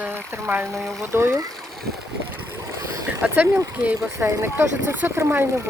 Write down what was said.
Термальною водою. А це мілкий басейник. Теж це все термальні води.